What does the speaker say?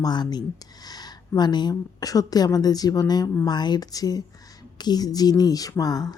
মা নেই। মানে সত্যি আমাদের জীবনে মায়ের যে কী জিনিস মা।